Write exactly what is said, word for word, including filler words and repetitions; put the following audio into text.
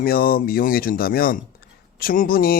미용해준다면 충분히.